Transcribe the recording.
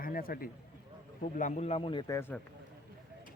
पाहण्यासाठी खूप लांबून लांबून येत आहे सर.